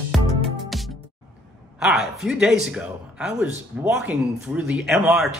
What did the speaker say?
Hi, a few days ago, I was walking through the MRT.